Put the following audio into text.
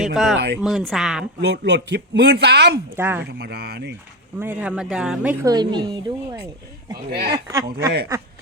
นี่ก็13,000 โหลดคลิป13,000 จ้า ไม่ธรรมดานี่ ไม่ธรรมดาไม่เคยมีด้วย ของแท้ ของแท้